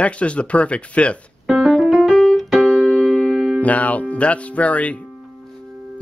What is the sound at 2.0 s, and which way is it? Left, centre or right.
Keyboard, centre.